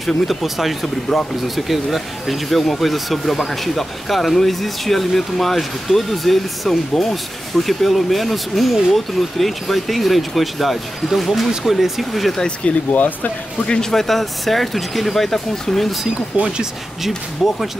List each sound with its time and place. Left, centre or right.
0.0 s speech: centre
12.4 s speech: left
12.9 s speech: left
13.7 s speech: centre
16.3 s speech: right
17.4 s speech: centre